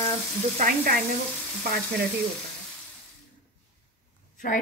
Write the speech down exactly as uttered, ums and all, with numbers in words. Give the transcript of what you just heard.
जो frying time है वो पाँच मिनट ही होता है। फ्राई।